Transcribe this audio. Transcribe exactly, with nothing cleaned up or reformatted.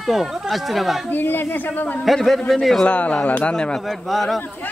आशीर्वाद। फेरि फेरि पनि ल ल ल धन्यवाद। भेट भएर।